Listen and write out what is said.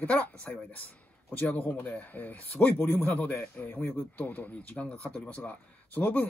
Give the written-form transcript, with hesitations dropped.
けたら幸いです。こちらの方もね、すごいボリュームなので、翻訳等々に時間がかかっておりますが、その分